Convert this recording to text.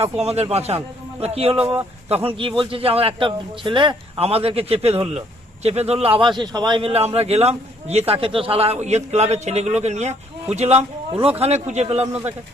কাকু আমাদের বাঁচান। কি হলো বাবা? তখন কি বলছে যে আমার একটা ছেলে আমাদেরকে চেপে ধরলো। আবার সে সবাই মিলে আমরা গেলাম, গিয়ে তাকে তো সারা ইয়ে ক্লাবের ছেলেগুলোকে নিয়ে খুঁজলাম, কোনোখানে খুঁজে পেলাম না তাকে।